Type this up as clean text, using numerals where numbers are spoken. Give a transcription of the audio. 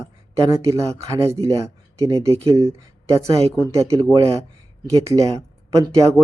त्यानं तिला खाण्यास दिल्या. तिने देखील त्याचं ऐकून त्यातील गोळ्या घेतल्या, पण त्या गोळ्या.